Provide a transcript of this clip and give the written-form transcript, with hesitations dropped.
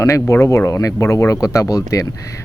অনেক বড় বড়, অনেক বড় বড় কথা বলতেন।